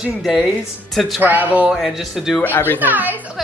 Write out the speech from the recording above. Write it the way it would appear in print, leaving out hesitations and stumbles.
days to travel and just to do everything. You guys, okay,